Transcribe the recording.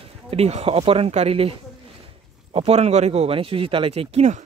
यदि अपहरणकारीले अपहरण गरेको हो भने सुजितालाई चाहिँ किन?